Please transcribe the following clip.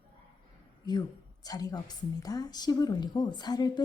6 자리가 없습니다. 10을 올리고 4를